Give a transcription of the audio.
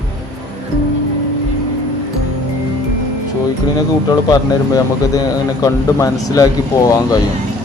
ചോദിക്കണതിനൊക്കെ കുട്ടികൾ പറഞ്ഞു തരുമ്പോൾ നമുക്കത് അങ്ങനെ കണ്ട് മനസ്സിലാക്കി പോകാൻ കഴിയും.